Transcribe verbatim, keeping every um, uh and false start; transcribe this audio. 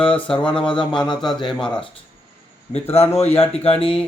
सर्वांना माझा मानाचा जय महाराष्ट्र. मित्रांनो, या ठिकाणी.